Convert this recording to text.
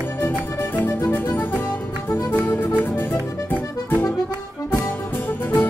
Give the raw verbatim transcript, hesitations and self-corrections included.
(no speech)